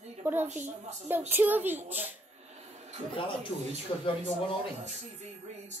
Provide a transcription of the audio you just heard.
One of each. No, two of each. You can't have two of each because we only got one orange.